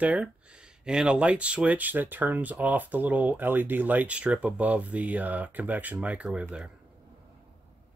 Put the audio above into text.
there, and a light switch that turns off the little LED light strip above the convection microwave there.